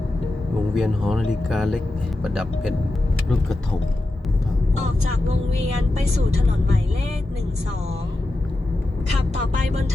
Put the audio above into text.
วงเวียนหอนาฬิกาเล็กประดับเป็นรูปกระทง ออกจากวงเวียนไปสู่ถนนหมายเลข 12 ขับต่อไปบน